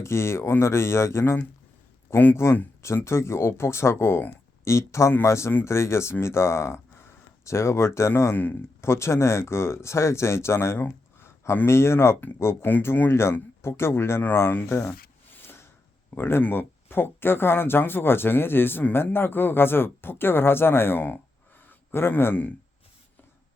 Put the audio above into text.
오늘의 이야기는 공군 전투기 오폭사고 2탄 말씀드리겠습니다. 제가 볼 때는 포천에 그 사격장 있잖아요. 한미연합 그 공중훈련, 폭격훈련을 하는데 원래 뭐 폭격하는 장소가 정해져 있으면 맨날 그거 가서 폭격을 하잖아요. 그러면